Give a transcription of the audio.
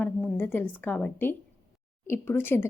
మనకు ముందే తెలుసు కాబట్టి. ఇప్పుడు చింత.